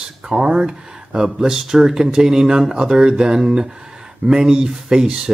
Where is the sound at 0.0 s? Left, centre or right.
Centre.